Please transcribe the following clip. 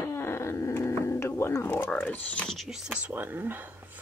And one more. Let's just use this one.